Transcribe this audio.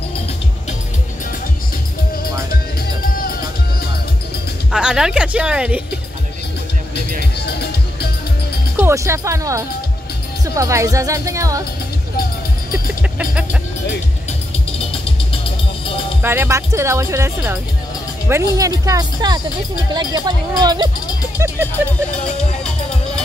I don't catch you already. Co-chef and what? Supervisors and thing what? But they're back to that, what should I sit down? When he hear the car start, everything look like get up and run.